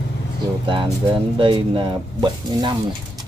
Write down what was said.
Chiều tàn đến đây là 75 này.